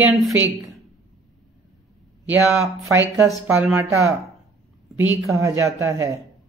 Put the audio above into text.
Indian fig या ficus पाल्माटा भी कहा जाता है।